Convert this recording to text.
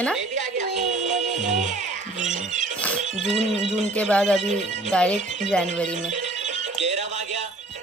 ना? जून के बाद अभी डायरेक्ट जनवरी में।